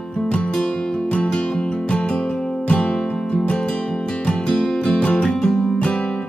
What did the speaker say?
(no speech)